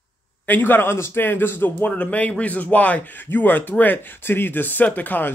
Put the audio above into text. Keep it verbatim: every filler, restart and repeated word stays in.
And you gotta understand this is the one of the main reasons why you are a threat to these Decepticons.